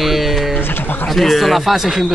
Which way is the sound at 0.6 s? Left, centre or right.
Left.